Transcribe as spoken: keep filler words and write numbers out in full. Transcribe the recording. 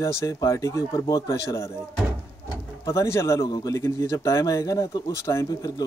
वजह से पार्टी के ऊपर बहुत प्रेशर आ रहा है, पता नहीं चल रहा लोगों को, लेकिन ये जब टाइम आएगा ना तो उस टाइम पे फिर।